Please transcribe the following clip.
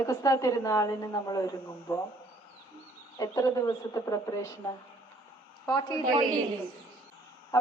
പെന്തക്കോസ്താ തിരുനാളിന് നമ്മൾ ഒരുങ്ങുമ്പോൾ എത്ര ദിവസത്തെ പ്രിപ്പറേഷനാ? 40 days.